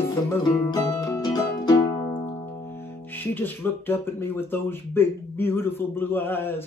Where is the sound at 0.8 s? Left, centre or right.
Centre.